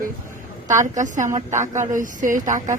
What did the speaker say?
তার কাছে আমার টাকা রইছে, টাকা।